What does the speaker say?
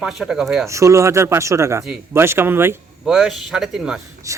500 টাকা ভাইয়া। 16,500 টাকা। জি। বয়স কেমন ভাই? বয়স 3.5 মাস।